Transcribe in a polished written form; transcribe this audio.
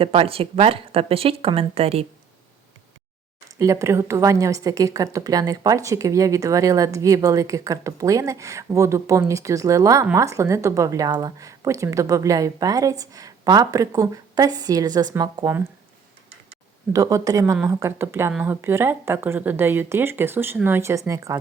Пальчик вверх та пишіть коментарі. Для приготування ось таких картопляних пальчиків я відварила дві великих картоплини, воду повністю злила, масло не додавала. Потім додаю перець, паприку та сіль за смаком. До отриманого картопляного пюре також додаю трішки сушеного часника.